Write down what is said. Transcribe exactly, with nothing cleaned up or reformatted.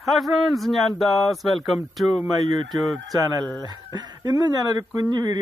Hi friends, ഞാൻ Das. Welcome to my YouTube channel. ഇന്ന് ഞാനൊരു കുഞ്ഞു വീഡിയോ.